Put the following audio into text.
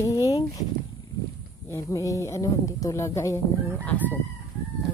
Yan, may ano dito lagayan ng aso.